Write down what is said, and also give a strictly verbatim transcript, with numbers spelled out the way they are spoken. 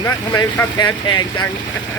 ว่าทำไมค่าแพ้แพงจัง